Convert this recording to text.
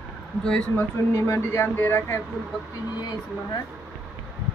जो इसमें चुन्नी में डिजाइन दे रखा है, फूल पत्ती ही है इसमें है।